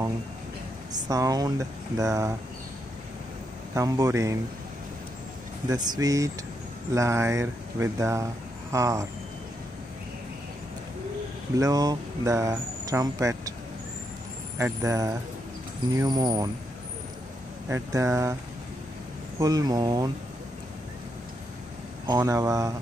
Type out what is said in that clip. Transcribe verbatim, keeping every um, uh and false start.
Sound the tambourine, the sweet lyre with the harp. Blow the trumpet at the new moon, at the full moon, on our.